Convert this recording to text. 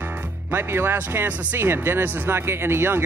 Might be your last chance to see him. Dennis is not getting any younger.